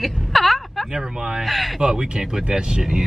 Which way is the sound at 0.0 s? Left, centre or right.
Centre.